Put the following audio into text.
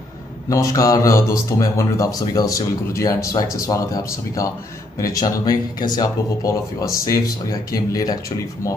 नमस्कार दोस्तों, मैं हूं अनिरुद्ध, आप सभी का civil Guruji and swag से स्वागत है आप सभी का मेरे चैनल में। कैसे आप लोग हो? All of you are safe. Sorry I came late actually from.